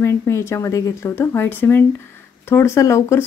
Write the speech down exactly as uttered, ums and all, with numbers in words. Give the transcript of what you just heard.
मी याच्यामध्ये घेतलं होतं. व्हाईट सिमेंट थोडंसं लवकर.